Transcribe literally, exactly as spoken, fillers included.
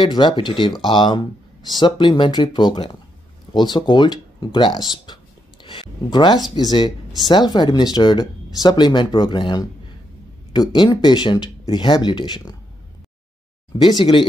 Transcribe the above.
Repetitive Arm Supplementary Program, also called GRASP. GRASP is a self-administered supplement program to inpatient rehabilitation. Basically,